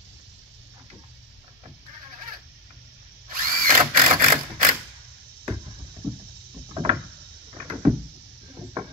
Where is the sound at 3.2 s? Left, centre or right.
Right.